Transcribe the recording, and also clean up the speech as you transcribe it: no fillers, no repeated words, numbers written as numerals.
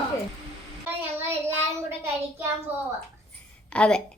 ഞങ്ങൾ എല്ലാരും കൂടെ കഴിക്കാൻ പോവാ. അതെ.